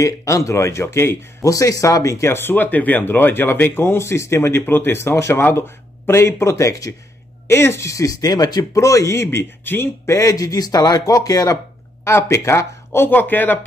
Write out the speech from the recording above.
Android, ok? Vocês sabem que a sua TV Android ela vem com um sistema de proteção chamado Play Protect. Este sistema te proíbe, te impede de instalar qualquer APK ou qualquer